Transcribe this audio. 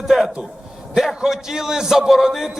Де хотіли заборонити.